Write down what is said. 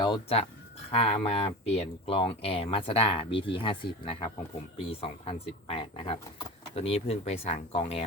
ยวจะพามาเปลี่ยนกรองแอร์ Mazda BT 50นะครับของผมปี 2018 นะครับ ตัวนี้เพิ่งไปสั่งกรองแอร์